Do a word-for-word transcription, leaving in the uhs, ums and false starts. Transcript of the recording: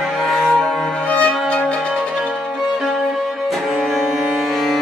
(no speech)